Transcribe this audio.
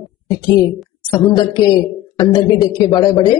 देखिए समुद्र के अंदर भी देखिए बड़े बड़े।